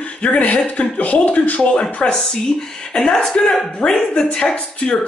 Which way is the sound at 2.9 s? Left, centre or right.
Centre.